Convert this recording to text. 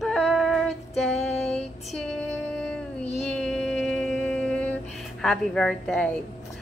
Birthday to you. Happy birthday.